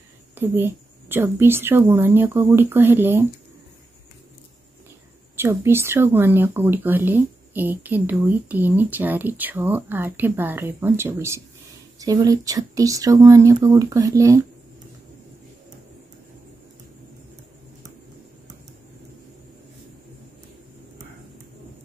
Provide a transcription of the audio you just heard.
ତେବେ 24ର ଗୁଣନୀୟକ ଗୁଡ଼ିକ ହେଲେ, 24ର ଗୁଣନୀୟକ ଗୁଡ଼ିକ ହେଲେ 1, 2, 3, 4, 6, 8, 12 ଏବଂ 24। ସେହିଭଳି 36ର ଗୁଣନୀୟକ ଗୁଡ଼ିକ ହେଲେ।